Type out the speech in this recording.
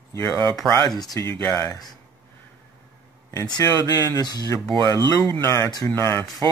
your prizes to you guys. Until then, this is your boy Lou9294.